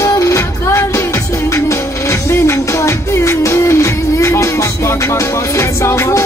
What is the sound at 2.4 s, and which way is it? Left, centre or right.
Music, left.